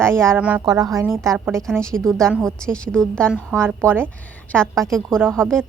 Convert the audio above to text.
তাই আর আমার করা হয়নি। তারপর এখানে সিঁদুরদান হচ্ছে। সিঁদুরদান হওয়ার পরে সাত পাকে ঘোরা হবে।